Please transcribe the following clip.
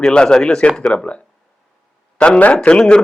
எல்லா சாதியிலும் சேர்த்துக்கிறாப்புல. தன்னை தெலுங்கர்.